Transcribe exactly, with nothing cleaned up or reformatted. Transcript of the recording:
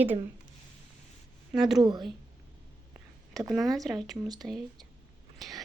Їдемо на другий. Так вона на третьому, здається.